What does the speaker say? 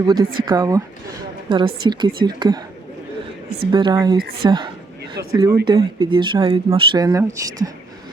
Буде цікаво. Зараз тільки-тільки збираються люди, під'їжджають машини. Бачите.